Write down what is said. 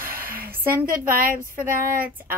Send good vibes for that.